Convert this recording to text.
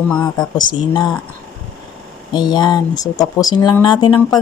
Mga kakusina. Ayan. So, tapusin lang natin ang